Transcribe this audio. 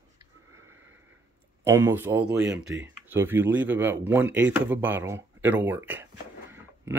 Almost all the way empty. So if you leave about 1/8 of a bottle, it'll work.